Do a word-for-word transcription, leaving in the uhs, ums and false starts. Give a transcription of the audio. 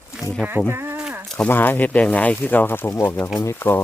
นี่ครับผม เขามาหาเห็ดแดงหนาอีกคือเก่าครับผมออกจากผมเห็ดกอ